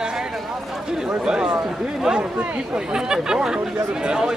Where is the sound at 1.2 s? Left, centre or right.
Centre.